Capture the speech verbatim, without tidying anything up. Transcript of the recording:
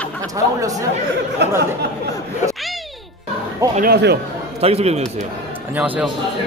잘 어울렸어요. 억울한데? 어, 안녕하세요. 자기소개 좀 해주세요. 안녕하세요.